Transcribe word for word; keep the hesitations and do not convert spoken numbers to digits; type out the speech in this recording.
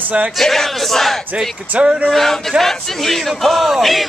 Slack. Take out the slack. Take a turn around the caps and heave a paw.